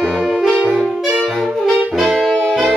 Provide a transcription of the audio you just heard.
(no speech)